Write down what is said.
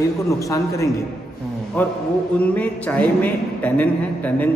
को नुकसान करेंगे। और वो उनमें चाय में टैनिन है, टैनिन।